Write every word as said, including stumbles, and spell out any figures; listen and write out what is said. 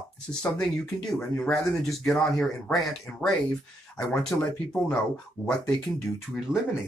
This is something you can do. I mean, rather than just get on here and rant and rave, I want to let people know what they can do to eliminate.